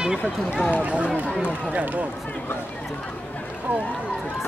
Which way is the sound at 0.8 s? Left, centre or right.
Right.